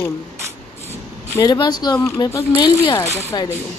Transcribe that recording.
मेरे पास मेल भी आया था फ्राइडे को।